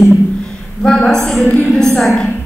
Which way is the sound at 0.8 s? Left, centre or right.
Centre.